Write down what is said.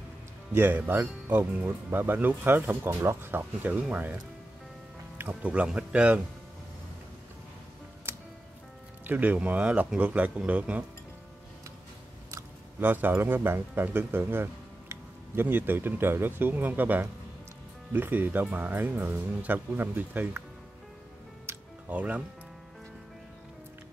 Về bà ôm bà nuốt hết, không còn lót sọt chữ ngoài á, học thuộc lòng hết trơn. Cái điều mà đọc ngược lại còn được nữa. Lo sợ lắm các bạn, bạn tưởng tượng coi, giống như từ trên trời rớt xuống không các bạn, biết gì đâu mà ấy, rồi sau cuối năm đi thi khổ lắm.